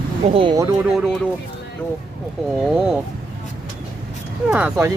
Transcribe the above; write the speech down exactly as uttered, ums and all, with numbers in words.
โอ้โห ดูดูดูดูดู โอ้โห อ่าสวย